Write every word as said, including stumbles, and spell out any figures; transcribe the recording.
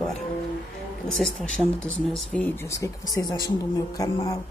Agora, o que vocês estão achando dos meus vídeos? O que que vocês acham do meu canal?